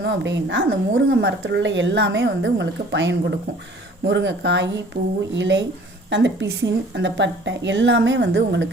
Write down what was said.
அப்படின்னா அந்த முருங்கை மரத்தில் உள்ள எல்லாமே வந்து உங்களுக்கு பயன் கொடுக்கும். முருங்கைக்காய், பூ, இலை, அந்த பிசின், அந்த பட்டை எல்லாமே வந்து உங்களுக்கு.